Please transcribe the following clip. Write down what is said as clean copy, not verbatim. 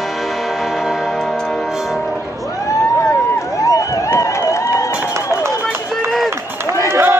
Een beetje zin in!